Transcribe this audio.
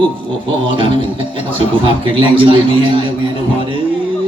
พอ ครับ สุขภาพแข็งแรง อยู่ดีมีแฮงเด้อแม่เด้อพ่อเด้